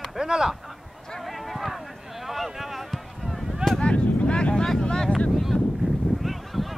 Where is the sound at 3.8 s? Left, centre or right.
Left.